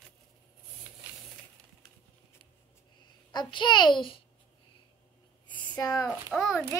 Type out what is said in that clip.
Okay. So, oh,